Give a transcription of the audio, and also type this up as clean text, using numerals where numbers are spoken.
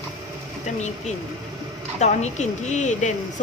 จะมีกลิ่น ตอนนี้กลิ่นที่เด่น